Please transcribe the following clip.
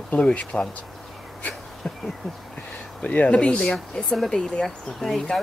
Bluish plant. But yeah, lobelia. It's a lobelia. There you go.